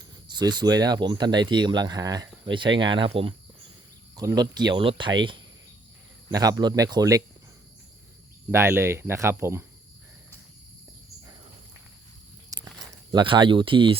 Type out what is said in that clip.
สวยๆนะครับผมท่านใดที่กำลังหาไว้ใช้งานนะครับผม คนรถเกี่ยวรถไถ นะครับรถแมคโครเล็ก ได้เลยนะครับผม ราคาอยู่ที่